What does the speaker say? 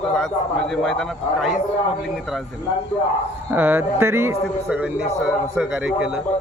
आज म्हणजे मैदानात काहीच पब्लिकने त्रास दिला. तरी व्यवस्थित सगळ्यांनी सहकार्य केलं.